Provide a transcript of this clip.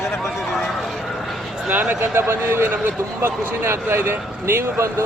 ಸ್ನಾನಕ್ಕಂತ ಬಂದಿದ್ದೀವಿ. ನಮಗೆ ತುಂಬ ಖುಷಿನೇ ಆಗ್ತಾ ಇದೆ. ನೀವು ಬಂದು.